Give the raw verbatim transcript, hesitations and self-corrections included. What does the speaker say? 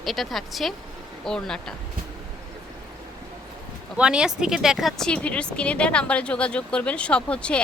এটা থাকছে ওড়নাটা। ওয়ান ইয়ার্স থেকে দেখাচ্ছি, ভিডিওর স্ক্রিনে দেওয়া নাম্বারে যোগাযোগ করবেন। সব হচ্ছে।